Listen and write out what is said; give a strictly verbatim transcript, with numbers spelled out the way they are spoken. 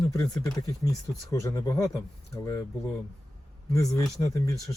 Ну, в принципі, таких місць тут, схоже, небагато, але було незвично, тим більше.